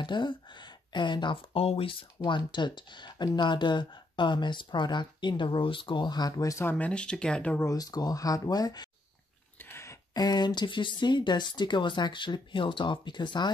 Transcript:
Leather, and I've always wanted another Hermès product in the rose gold hardware, so I managed to get the rose gold hardware. And if you see, the sticker was actually peeled off because I